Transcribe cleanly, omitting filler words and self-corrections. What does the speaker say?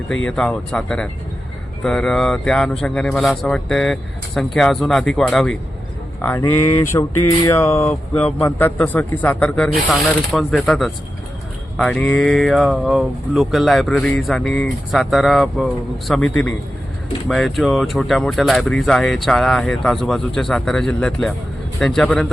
इथे येत आहोत साताऱ्यात, तर त्या अनुषंगाने मला असं वाटतंय संख्या अजून अधिक वाढावी. आणि शेवटी म्हणतात तसं की सातारकर हे चांगला रिस्पॉन्स देतातच आणि लोकल लायब्ररीज आणि सातारा समितीने म्हणजे छोट्या मोठ्या लायब्ररीज आहेत, शाळा आहेत आजूबाजूच्या सातारा जिल्ह्यातल्या, त्यांच्यापर्यंत.